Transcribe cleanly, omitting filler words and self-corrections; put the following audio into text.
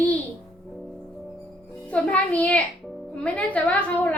ส่วนภาคนี้ ผมไม่แน่ใจว่าเขา